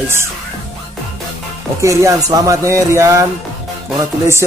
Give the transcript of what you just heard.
Guys. Oke, Rian, selamat nih, Rian. Congratulations.